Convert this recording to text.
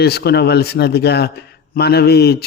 చేసుకునవలసినదిగా మనవి.